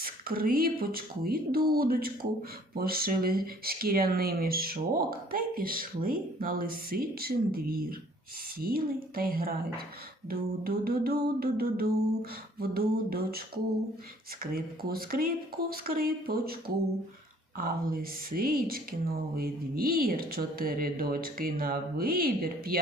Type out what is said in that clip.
Скрипочку і дудочку, пошили шкіряний мішок та й пішли на лисичин двір. Сіли та й грають. Ду-ду-ду-ду-ду-ду-ду, в дудочку, скрипку, скрипку, скрипочку. А в лисички новий двір, чотири дочки на вибір,